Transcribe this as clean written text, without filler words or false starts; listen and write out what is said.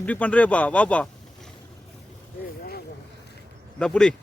இப்படி பண்றியப்பா, வாப்பா. இந்த புடி.